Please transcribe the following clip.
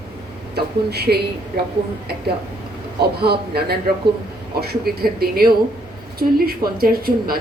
তখন সেই রকম একটা অভাব, নানান রকম অসুবিধার দিনেও 40-50 জন।